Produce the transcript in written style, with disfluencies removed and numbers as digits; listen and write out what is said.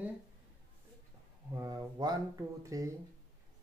1 2 3।